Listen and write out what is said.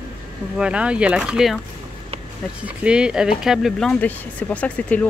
Voilà, il y a la clé, hein. La petite clé avec câble blindé. C'est pour ça que c'était lourd.